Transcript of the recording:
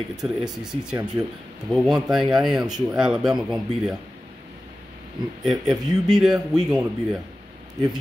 It to the SEC championship. But one thing I am sure, Alabama gonna be there. If you be there, we gonna be there. If